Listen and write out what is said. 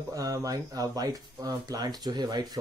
White plant जो है, white.